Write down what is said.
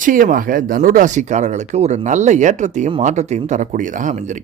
நிச்சயமாக தனுராசிக்காரர்களுக்கு ஒரு நல்ல ஏற்றத்தையும் மாற்றத்தையும் தரக்கூடியதாக அமைந்திருக்கிறது.